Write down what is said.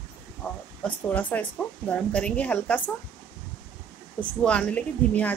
और बस थोड़ा सा इसको गर्म करेंगे, हल्का सा खुशबू आने लगी, धीमी आंच।